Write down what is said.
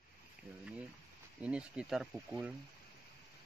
Ya, ini sekitar pukul.